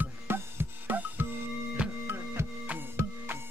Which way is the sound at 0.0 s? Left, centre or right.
Right.